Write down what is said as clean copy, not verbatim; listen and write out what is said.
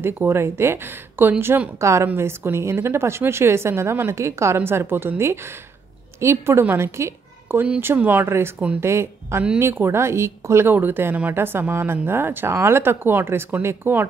కూర అయితే కొంచెం కారం వేసుకుని, ఎందుకంటే పచ్చిమిర్చి వేసాం కదా, మనకి కారం సరిపోతుంది. ఇప్పుడు మనకి కొంచెం వాటర్ వేసుకుంటే అన్నీ కూడా ఈక్వల్గా ఉడుకుతాయి అన్నమాట, సమానంగా. చాలా తక్కువ వాటర్ వేసుకోండి, ఎక్కువ వాటర్.